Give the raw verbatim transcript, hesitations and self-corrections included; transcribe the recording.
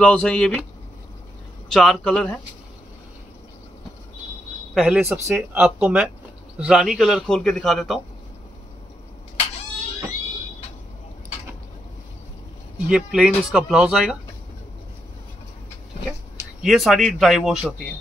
Blouse है, ये भी चार कलर हैं। पहले सबसे आपको मैं रानी कलर खोल के दिखा देता हूं। ये प्लेन इसका ब्लाउज आएगा, ठीक है। ये साड़ी ड्राई वॉश होती है।